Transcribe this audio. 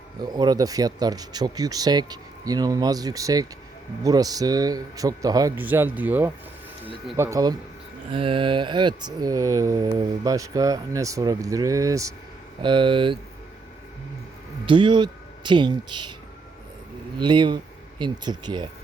Orada fiyatlar çok yüksek, inanılmaz yüksek. Burası çok daha güzel diyor. Let me Bakalım. Evet, başka ne sorabiliriz? Do you think live in Turkey?